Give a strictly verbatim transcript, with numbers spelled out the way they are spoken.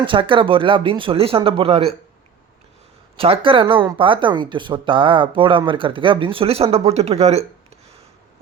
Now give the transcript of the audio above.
சக்கரை போடல அப்படின்னு சொல்லி சண்டை போடுறாரு. சக்கரை என்ன உன் பார்த்தா வாங்கிட்டு சொத்தா போடாமல் இருக்கிறதுக்கு அப்படின்னு சொல்லி சண்டை போட்டுட்ருக்காரு.